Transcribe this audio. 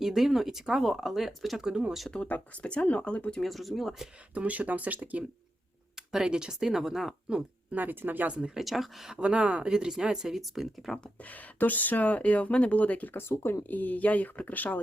І дивно, і цікаво, але спочатку я думала, що то так спеціально, але потім я зрозуміла, тому що там все ж таки передня частина, вона, ну, навіть на в'язаних речах, вона відрізняється від спинки, правда? Тож в мене було декілька суконь, і я їх прикрашала.